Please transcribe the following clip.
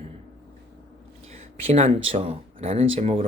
피난처라는 제목으로.